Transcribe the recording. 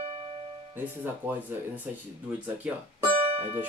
Nesses acordes, nessas duas aqui, ó. As duas.